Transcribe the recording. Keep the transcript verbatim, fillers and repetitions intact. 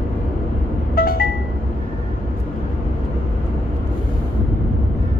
(no speech)